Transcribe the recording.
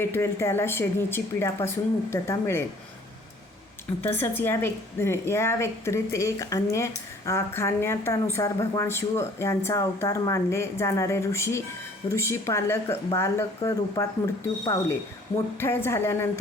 पेटवेल त्याला शनीची पीडापासून मुक्तता मिळेल. तसंच या व्यतिरिक्त एक अन्य आख्यानानुसार भगवान शिव यांचा अवतार मानले जाणारे ऋषीपालक बालक रूपात मृत्यू पावले. मोठे झाल्यानंतर.